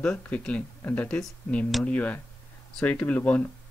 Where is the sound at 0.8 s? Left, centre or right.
Left.